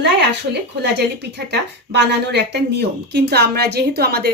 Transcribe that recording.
আসলে খোলা জালি পিঠাটা বানানোর একটা নিয়ম, কিন্তু আমরা যেহেতু আমাদের